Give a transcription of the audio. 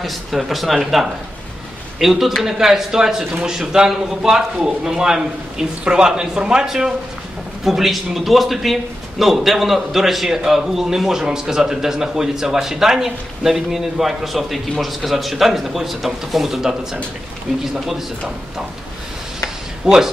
Персональних даних. І отут виникає ситуація, тому що в даному випадку ми маємо приватну інформацію в публічному доступі. Ну, де воно, до речі, Google не може вам сказати, де знаходяться ваші дані, на відміну від Microsoft, який може сказати, що дані знаходяться там в такому-то дата-центрі, який знаходиться там, там. Ось.